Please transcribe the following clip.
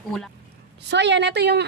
Kulang. So, ayan, ito yung